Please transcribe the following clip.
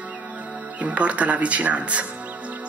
Importa la vicinanza.